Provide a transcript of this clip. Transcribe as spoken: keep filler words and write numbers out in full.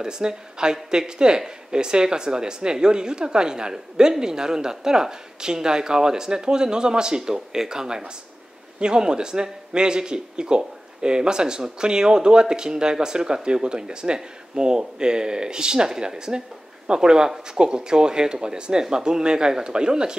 ですね入ってきて、生活がですねより豊かになる、便利になるんだったら、近代化はですね当然望ましいと考えます。日本もですね、明治期以降、まさにその国をどうやって近代化するかということにですね、もう、えー、必死になってきたわけですね。まあ、これは富国強兵とかですね、まあ、文明開化とかいろんなキ